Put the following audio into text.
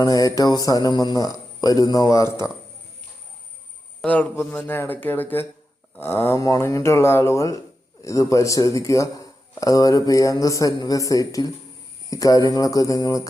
ഏറ്റവും അവസാനം വരുന്ന വാർത്ത. അതോടൊപ്പം തന്നെ ഇടയ്ക്കിടയ്ക്ക് മുടങ്ങിയിട്ടുള്ള ആളുകൾ ഇത് പരിശോധിക്കുക. അതുപോലെ PM Kisan വെബ്സൈറ്റിൽ ഈ കാര്യങ്ങളൊക്കെ നിങ്ങൾക്ക്.